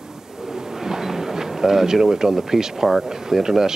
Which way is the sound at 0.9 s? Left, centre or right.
Centre.